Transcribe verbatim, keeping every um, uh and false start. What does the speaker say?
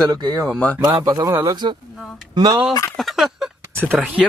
Lo que diga mamá. Mamá, ¿pasamos al Oxxo? No. No. Se trajeron.